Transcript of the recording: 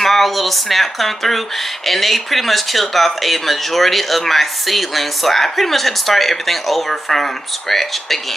Small little snap come through, and they pretty much killed off a majority of my seedlings. So I pretty much had to start everything over from scratch again.